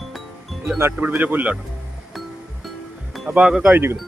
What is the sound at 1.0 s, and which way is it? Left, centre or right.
Speech, centre.